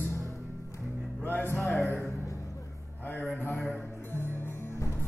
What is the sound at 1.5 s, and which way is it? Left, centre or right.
Music, centre.